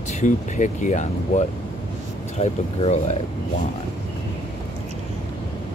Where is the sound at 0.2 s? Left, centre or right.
Left.